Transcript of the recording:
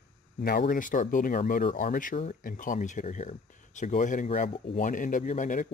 Now we're going to start building our motor armature and commutator here. So go ahead and grab one end of your magnetic